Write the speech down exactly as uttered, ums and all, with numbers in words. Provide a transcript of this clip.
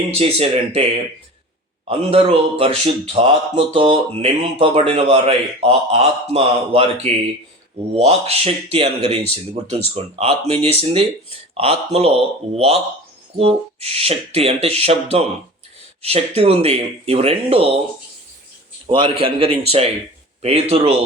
ఏం చేశారంటే, అందరూ పరిశుద్ధాత్మతో నింపబడిన వారై ఆ ఆత్మ వారికి వాక్శక్తి అనుగ్రహించింది. గుర్తుంచుకోండి, ఆత్మ ఏం చేసింది? ఆత్మలో వాక్కు శక్తి అంటే శబ్దం శక్తి ఉంది. ఇవి రెండు వారికి అనుగ్రహించాయి. పేతురు.